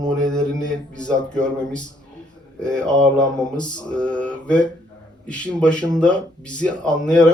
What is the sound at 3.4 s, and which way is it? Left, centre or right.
Mantra, centre.